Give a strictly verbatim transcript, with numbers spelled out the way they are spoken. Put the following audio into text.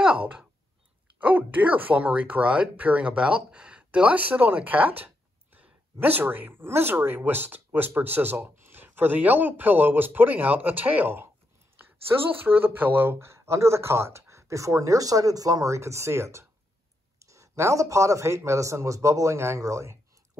Meowed. "Oh dear," Flummery cried, peering about. "Did I sit on a cat?" "Misery, misery," whispered Sizzle, for the yellow pillow was putting out a tail. Sizzle threw the pillow under the cot before nearsighted Flummery could see it. Now the pot of hate medicine was bubbling angrily.